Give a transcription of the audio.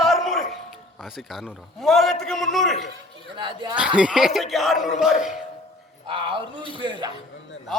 600. ஆசைக்கு 600. மோகத்துக்கு 300. ஆசைக்கு 600 மாதிரி. 600 பேரா?